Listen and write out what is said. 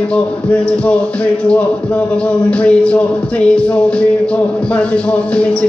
Beautiful, spiritual, lovable and graceful, tasteful, beautiful, magical, optimistic.